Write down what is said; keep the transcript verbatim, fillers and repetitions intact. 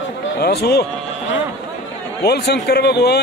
आसू बोल शंकर भगवान।